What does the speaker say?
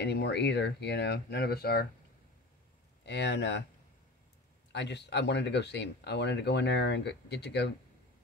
Anymore either, you know. None of us are. And I wanted to go see him. I wanted to go in there and get to go.